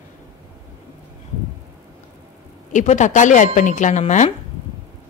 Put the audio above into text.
இப்போ தக்காளி ஆட் பண்ணிக்கலாம் நம்ம.